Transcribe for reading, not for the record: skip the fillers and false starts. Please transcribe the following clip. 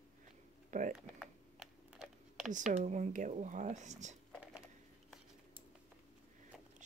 But just so it won't get lost.